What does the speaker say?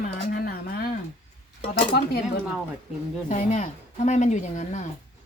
หมานหันหน้ามา เอาแตะคอนเทนต์เบิด เมาก็กินอยู่ ใช่แม่ทำไมมันอยู่อย่างนั้นน่ะ?